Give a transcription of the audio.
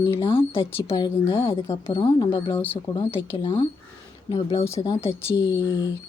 துணிலாம் தைச்சி பழகுங்க. அதுக்கப்புறம் நம்ம ப்ளவுஸு கூட தைக்கலாம். நம்ம ப்ளவுஸை தான் தைச்சி.